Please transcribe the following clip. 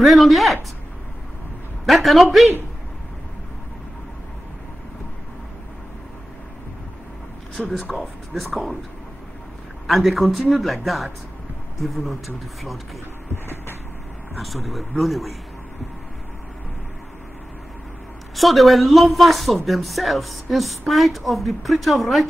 Reign on the earth. That cannot be. So they scoffed, they scorned. And they continued like that even until the flood came. And so they were blown away. So they were lovers of themselves in spite of the preacher of righteousness.